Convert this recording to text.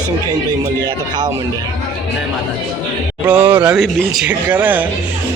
ખાઈને પછી મળીએ. આ તો ખાવા માંડ્યા. જય માતાજી. આપણો રવિ બિલ ચેક કરે.